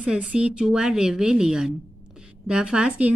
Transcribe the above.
Answer C, Chuar Rebellion. The first.